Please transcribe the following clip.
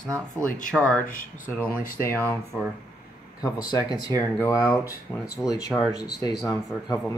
It's not fully charged, so it'll only stay on for a couple seconds here and go out. When it's fully charged, it stays on for a couple